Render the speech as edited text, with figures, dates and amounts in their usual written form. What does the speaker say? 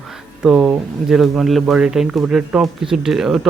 তো জেরক্স বান্ডেলের বডিটা ইনকিউবেটরের টপ কিছু।